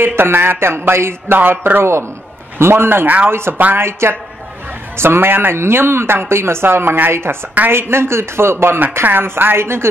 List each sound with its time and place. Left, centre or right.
0.0 s speech: right
1.4 s speech: right
3.5 s speech: right
3.8 s speech: right